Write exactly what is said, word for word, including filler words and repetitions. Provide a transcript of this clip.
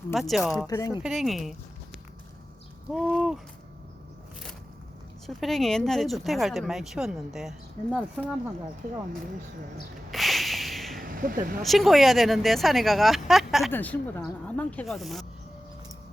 맞죠? 술패랭이. 술패랭이. 오. 술패랭이 옛날에 술패랭이도 다 주택할 때 많이 키웠는데. 옛날에 성암산 가 캐가 왔는 게 있어요. 그때 뭐 신고해야 되는데 산에 가가. 그때는 신고도 안, 안만 캐가도 막.